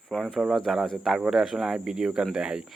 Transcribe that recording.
Foreign follower যারা আছে, তারপরে আসলে আমি ভিডিও কান দেখাই।